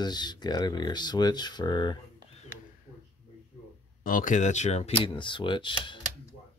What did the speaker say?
This has got to be your switch for... Okay, that's your impedance switch.